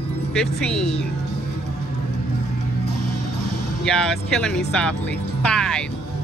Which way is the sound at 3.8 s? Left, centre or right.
Centre.